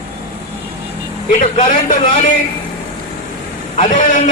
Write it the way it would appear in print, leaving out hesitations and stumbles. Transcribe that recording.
ఇటు కరెంటు కానీ, అదేవిధంగా.